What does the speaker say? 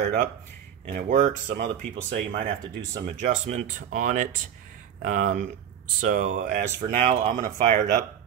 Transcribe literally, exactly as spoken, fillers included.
It up and it works. Some other people say you might have to do some adjustment on it. Um, so as for now, I'm gonna fire it up.